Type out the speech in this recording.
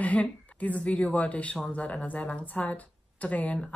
Dieses Video wollte ich schon seit einer sehr langen Zeit drehen.